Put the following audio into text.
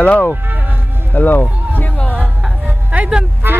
Hello. Hello. Hello. I don't.